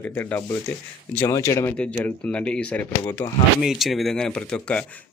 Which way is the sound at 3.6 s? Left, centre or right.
Centre.